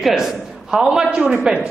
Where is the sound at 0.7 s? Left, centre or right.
Centre.